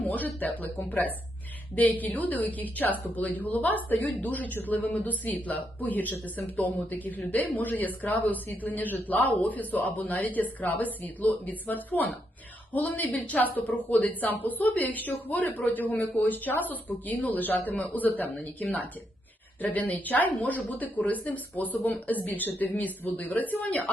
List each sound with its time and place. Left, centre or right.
0.0 s speech: left
19.6 s speech: left